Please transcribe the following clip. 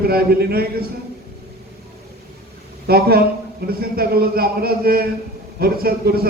প্রায় বিলীন হয়ে গেছে। তখন উনি চিন্তা করলো যে আমরা যে হরিচাঁদ গুরুচাঁদ।